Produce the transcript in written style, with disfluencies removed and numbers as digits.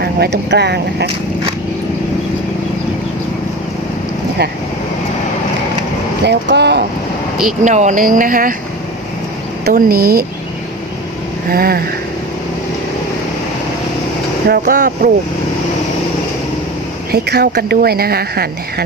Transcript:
างไว้ตรงกลางนะคะ นี่ค่ะ แล้วก็อีกหน่อหนึ่งนะคะ ต้นนี้ เราก็ปลูก ให้เข้ากันด้วยนะคะหั่น